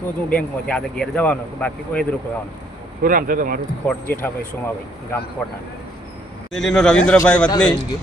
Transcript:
તો જ હું બેંકમાંથી આજે ઘેર જવાનો છું, બાકી કોઈ જ રોકવાનું. શું નામ છે તમારું? ખોટ જેઠાભાઈ સોમાભાઈ, ગામ ખોટા. દિલ્હીનો રવિન્દ્રભાઈ વતની.